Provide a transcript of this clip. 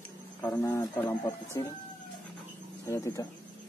Karena dalam pot kecil, saya tidak.